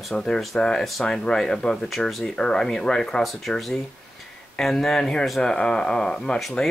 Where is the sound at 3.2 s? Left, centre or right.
Centre.